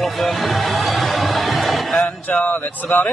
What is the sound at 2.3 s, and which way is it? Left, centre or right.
Speech, left.